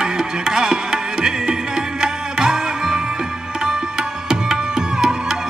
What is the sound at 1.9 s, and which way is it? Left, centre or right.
Music, centre.